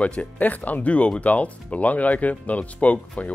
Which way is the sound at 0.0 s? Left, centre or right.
Left.